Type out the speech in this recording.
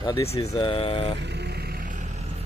This is.